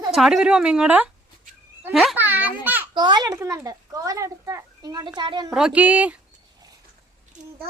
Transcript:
ചാടി വരുമോ അമ്മ ഇങ്ങോട്ട്? കോലെടുക്കുന്നുണ്ട്. കോലെടുത്ത് ഇങ്ങോട്ട് ചാടി വന്നു. റോക്കി.